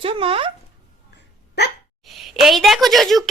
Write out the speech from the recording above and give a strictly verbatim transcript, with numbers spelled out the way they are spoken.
মা। এই দেখো জজু।